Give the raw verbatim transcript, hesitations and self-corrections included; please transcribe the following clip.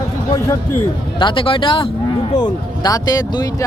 পঁয়ষট্টি। দাঁতে কয়টা? দুটো। দাঁতে দুইটা।